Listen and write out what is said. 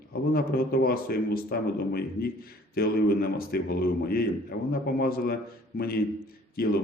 А вона приготувала своїми устами до моїх ніг, ти оливою намастив голову моєї, а вона помазала мені тіло.